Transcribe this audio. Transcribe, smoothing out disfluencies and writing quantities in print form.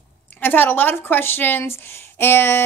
I've had a lot of questions, and